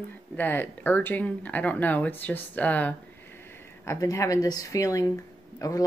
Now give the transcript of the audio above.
That urging, I don't know. It's just, I've been having this feeling over the